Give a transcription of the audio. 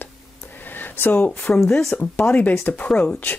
So from this body-based approach,